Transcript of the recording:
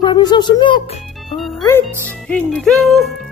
Grab yourself some milk. All right, here you go.